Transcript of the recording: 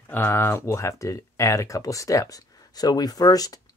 We'll have to add a couple steps. So we first